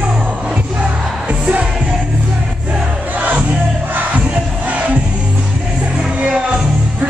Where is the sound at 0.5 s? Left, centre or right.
Right.